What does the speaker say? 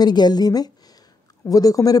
मेरी गैलरी में, वो देखो मेरे।